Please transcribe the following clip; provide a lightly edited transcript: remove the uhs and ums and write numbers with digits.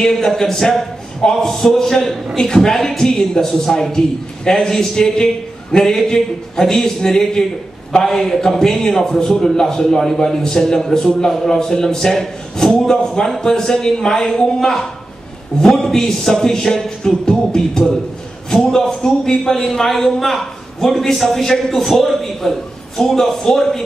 Gave the concept of social equality in the society. As he stated, narrated, hadith narrated by a companion of Rasulullah sallallahu alaihi wasallam. Rasulullah sallallahu alaihi wasallam said, food of one person in my ummah would be sufficient to two people. Food of two people in my ummah would be sufficient to four people. Food of four people.